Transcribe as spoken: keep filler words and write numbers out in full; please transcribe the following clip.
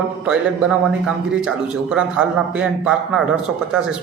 Toilet બનાવવાની કામગીરી ચાલુ છે. ઉપરાંત હાલના પે એન્ડ પાર્કના અઢારસો પચાસ.